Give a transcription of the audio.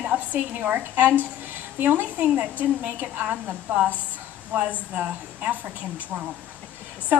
Upstate New York, and the only thing that didn't make it on the bus was the African drone. So.